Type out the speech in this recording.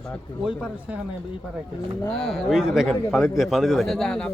ওই পারে সেখানে এই পারে। ওই যে দেখেন পানিতে, পানিতে দেখেন।